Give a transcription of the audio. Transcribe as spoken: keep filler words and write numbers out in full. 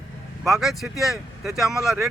बागायत शेती आहे, त्याचे आम्हाला रेट.